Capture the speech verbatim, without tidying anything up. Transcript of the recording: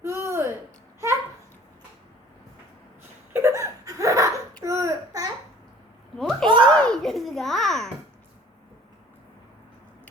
둘, 셋. 둘, 셋. 뭐해, 이 자식아.